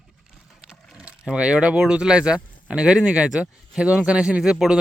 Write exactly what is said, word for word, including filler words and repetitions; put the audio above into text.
हे बघा, एवढा बोर्ड उचलायचा आणि घरी निघायचं. हे दोन कनेक्शन इथे पडून.